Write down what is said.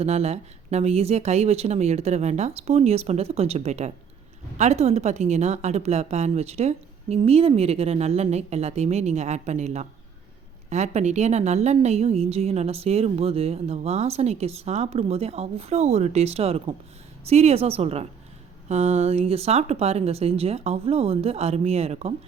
அதனால் நம்ம ஈஸியாக கை வச்சு நம்ம எடுத்துட வேண்டாம், ஸ்பூன் யூஸ் பண்ணுறது கொஞ்சம் பெட்டர். அடுத்து வந்து பார்த்திங்கன்னா அடுப்பில் பேன் வச்சுட்டு மீதம் இருக்கிற நல்லெண்ணெய் எல்லாத்தையுமே நீங்கள் ஆட் பண்ணிடலாம். ஆட் பண்ணிவிட்டு, ஏன்னா நல்லெண்ணெயும் இஞ்சியும் நல்லா சேரும்போது அந்த வாசனைக்கு சாப்பிடும்போதே அவ்வளோ ஒரு டேஸ்ட்டாக இருக்கும். சீரியஸாக சொல்கிறேன், இங்கே சாப்பிட்டு பாருங்கள், செஞ்சு அவ்வளோ வந்து அருமையாக இருக்கும்.